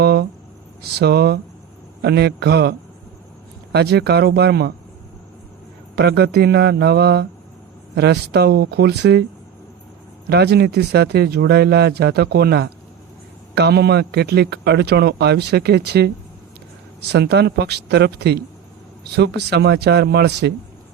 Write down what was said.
સ અને ઘ. આજે કારોબારમાં પ્રગતિના નવા રસ્તાઓ ખુલશે. રાજનીતિ સાથે જોડાયેલા જાતકોના કામમાં કેટલીક અડચણો આવી શકે છે. સંતાન પક્ષ તરફથી શુભ સમાચાર મળશે.